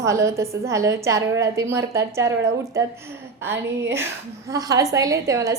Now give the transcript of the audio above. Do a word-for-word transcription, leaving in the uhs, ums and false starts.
झालं तसं झालं, चार वेळा ते मरतात, चार वेळा उठतात आणि हसायला येते मला.